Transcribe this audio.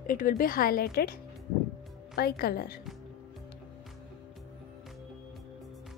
It will be highlighted by color.